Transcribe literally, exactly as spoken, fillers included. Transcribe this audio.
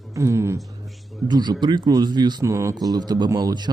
Дуже прикро, звісно, коли в тебе мало часу.